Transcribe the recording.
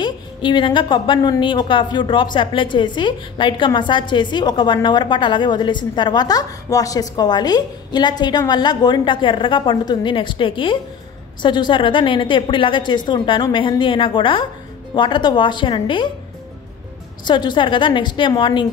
ఈ విధంగా కొబ్బరి నూనె ఒక few drops apply చేసి లైట్గా మసాజ్ చేసి ఒక 1 అవర్ పాటు అలాగే వదిలేసిన తర్వాత వాష్ చేసుకోవాలి. ఇలా చేయడం వల్ల గోరింటాకు ఎర్రగా పండుతుంది నెక్స్ట్ డేకి. సో చూసారు కదా, నేనైతే ఎప్పుడు ఇలాగే చేస్తూ ఉంటాను. మెహందీ అయినా కూడా వాటర్తో వాష్ చేయనండి. సో చూసారు కదా, next day morning.